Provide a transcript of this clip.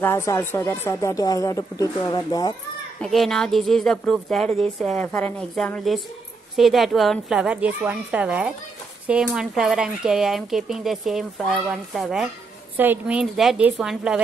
Gauss also there, so that I have to put it over there. Okay, now this is the proof that this, for an example, this, see that one flower, this one flower, same one flower I am keeping the same one flower. So it means that this one flower.